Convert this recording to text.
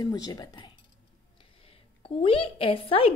मुझे बताएं। कोई ऐसा।